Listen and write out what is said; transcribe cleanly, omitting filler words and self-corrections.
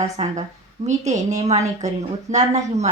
सांगा. मी ते नेमाने करीन, उतणार नाही.